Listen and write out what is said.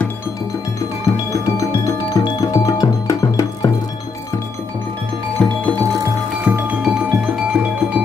(no speech)